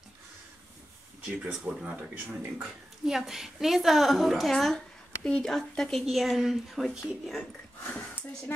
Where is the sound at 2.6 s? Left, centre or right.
Centre.